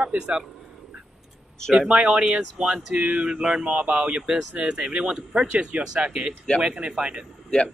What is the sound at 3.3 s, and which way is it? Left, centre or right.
Speech, right.